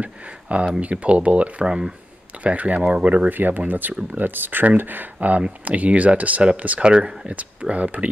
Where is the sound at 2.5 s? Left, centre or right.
Right.